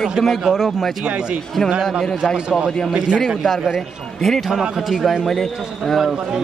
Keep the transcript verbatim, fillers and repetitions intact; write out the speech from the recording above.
एकदमै गौरवमय छ, किन भन्दा मेरो जागिरको अवधिमा मैले धेरै उद्धार गरेँ, धेरै ठाउँमा खटी गएँ मैले।